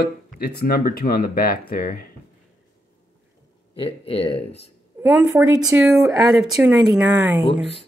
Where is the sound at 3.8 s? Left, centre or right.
Left.